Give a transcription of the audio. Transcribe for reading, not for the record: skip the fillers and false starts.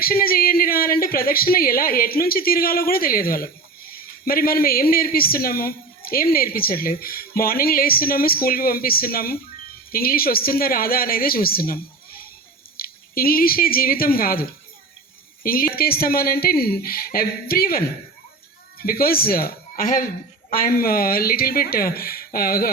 ప్రదక్షిణ చేయండి రా అంటే ప్రదక్షిణ ఎలా, ఎటు నుంచి తిరగాలో కూడా తెలియదు వాళ్ళకు. మరి మనం ఏం నేర్పిస్తున్నాము? ఏం నేర్పించట్లేదు. మార్నింగ్ లేస్తున్నాము, స్కూల్కి పంపిస్తున్నాము, ఇంగ్లీష్ వస్తుందా రాదా అనేది చూస్తున్నాం. ఇంగ్లీషే జీవితం కాదు. English చేస్తామనంటే everyone, because I'm little bit.